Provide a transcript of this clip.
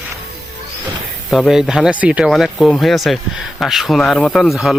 তবে এই ধানের সিটে অনেক কম হয়েছে আর সোনার মতন ঝল।